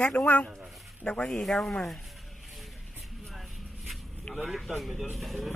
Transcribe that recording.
Khác đúng không? Đâu có gì đâu mà. Lên Lipton để cho nó chạy.